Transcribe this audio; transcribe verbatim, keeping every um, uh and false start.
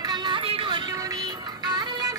ചങ്ങാതി ചൊല്ലു നീ. ആരെല്ലാം.